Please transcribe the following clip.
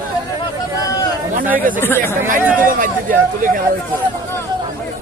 মনে হয়ে গেছে, কিন্তু একটা মাইক দিতে মাইক দিয়ে তুলে খেলা হইতো।